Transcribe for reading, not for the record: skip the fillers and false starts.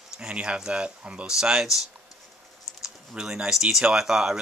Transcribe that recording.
And you have that on both sides. Really nice detail, I thought. I